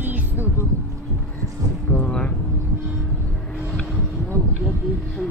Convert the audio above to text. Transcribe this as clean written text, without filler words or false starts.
Iko nga.